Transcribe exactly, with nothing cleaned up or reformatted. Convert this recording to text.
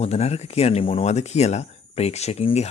හොඳ නරක කියන්නේ මොනවද කියලා ප්‍රේක්ෂකයින්ගේ.